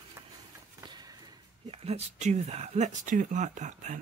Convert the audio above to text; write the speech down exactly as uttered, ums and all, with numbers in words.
Yeah, let's do that. Let's do it like that then.